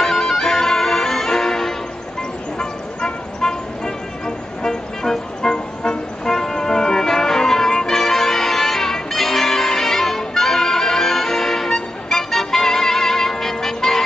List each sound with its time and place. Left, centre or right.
0.0 s music: centre
2.6 s vehicle: centre
4.6 s music: centre